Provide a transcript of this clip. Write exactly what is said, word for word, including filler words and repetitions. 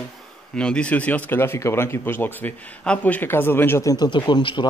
Não disse eu assim, oh, se calhar fica branco e depois logo se vê. Ah, pois que a casa de banho já tem tanta cor misturada.